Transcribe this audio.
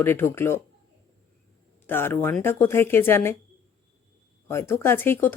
ঢুকলো। দারোয়ানটা কোথায় কে জানে, হয়তো কাছেই কোথাও।